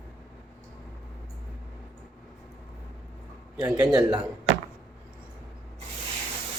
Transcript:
Yan, ganyan lang.